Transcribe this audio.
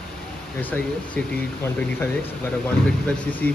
ऐसा ही है CT 125X। अगर 125 cc।